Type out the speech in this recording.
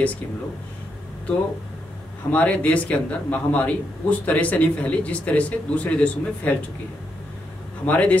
देश की हम लोग, तो हमारे देश के अंदर महामारी उस तरह से नहीं फैली जिस तरह से दूसरे देशों में फैल चुकी है। हमारे देश।